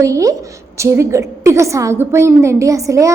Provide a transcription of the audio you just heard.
చెవి గట్టిగా సాగిపోయిందండి అసలే.